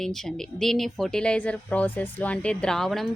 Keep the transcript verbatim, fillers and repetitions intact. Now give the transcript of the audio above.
దీన్ని ఫర్టిలైజర్ ప్రాసెస్లో అంటే ద్రావణం.